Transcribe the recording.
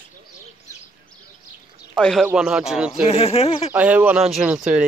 I hit 130. I hit 130.